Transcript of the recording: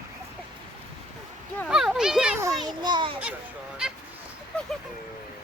Şahane.